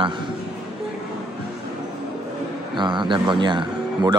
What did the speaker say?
Đó, đem vào nhà mùa đông.